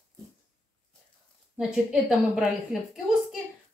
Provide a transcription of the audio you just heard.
Значит, это мы брали хлеб в киоске.